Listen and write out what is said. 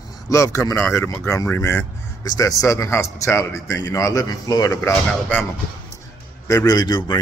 Love coming out here to Montgomery, man. It's that Southern hospitality thing. You know, I live in Florida, but out in Alabama, they really do bring